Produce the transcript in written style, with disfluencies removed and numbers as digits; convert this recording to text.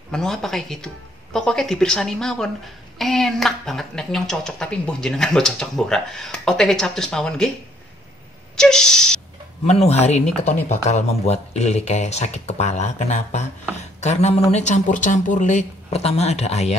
Menu apa kayak gitu? Pokoknya dipirsani mawon. Enak banget nek nyong cocok, tapi mbuh jenengan mbok cocok mbok ora. OTW capcus mawon nggih. Cus. Menu hari ini ketone bakal membuat Lilik kayak sakit kepala. Kenapa? Karena menunya campur-campur, Lik. Pertama ada ayam.